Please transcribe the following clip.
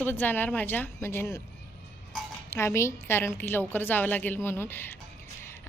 सोबत जाणार माझ्या, म्हणजे आम्ही, कारण की लवकर जावं लागेल म्हणून.